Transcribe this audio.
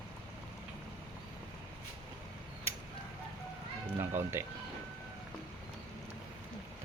Huwag ng kaunti.